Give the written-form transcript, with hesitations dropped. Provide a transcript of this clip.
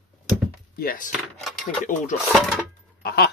Yes, I think it all drops. Aha!